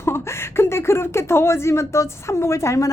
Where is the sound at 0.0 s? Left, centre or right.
Left.